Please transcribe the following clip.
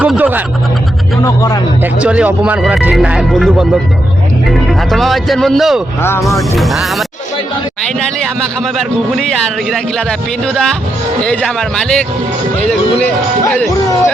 কম দোকান। কোনো করার নাই। অ্যাকচুয়ালি অপমান করা ঠিক নাই, বন্ধু বান্ধব তো। হ্যাঁ, তোমার হচ্ছেন বন্ধু? হ্যাঁ, আমার হচ্ছে। হ্যাঁ, আমার ফাইনালি হামা খামাবার ঘুগনি আর গিরা গিলা দা পিন্টু দা, এই যে আমার মালিক, এই যে ঘুগনি, এই যে।